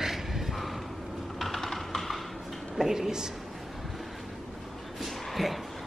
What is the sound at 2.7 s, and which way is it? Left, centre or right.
Speech, centre.